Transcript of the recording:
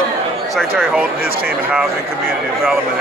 Secretary Holt and his team in Housing and Community Development.